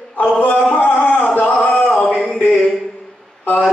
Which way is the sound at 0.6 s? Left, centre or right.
Left.